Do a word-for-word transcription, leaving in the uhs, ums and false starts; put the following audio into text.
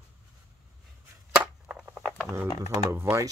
Uh, we gaan naar Vice.